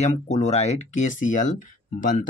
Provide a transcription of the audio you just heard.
Chloride KCl बनता।